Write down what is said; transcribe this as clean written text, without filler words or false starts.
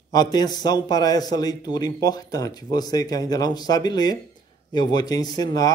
Atenção para essa leitura importante. Você que ainda não sabe ler, eu vou te ensinar.